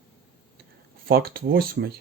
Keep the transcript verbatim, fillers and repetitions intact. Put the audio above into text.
Факт восьмий.